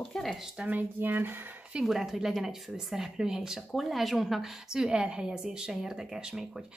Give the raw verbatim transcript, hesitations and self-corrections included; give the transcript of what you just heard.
Kerestem egy ilyen figurát, hogy legyen egy főszereplője is a kollázsunknak. Az ő elhelyezése érdekes még, hogy.